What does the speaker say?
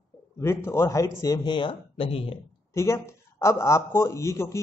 Width और height same है या नहीं है, ठीक है। अब आपको ये क्योंकि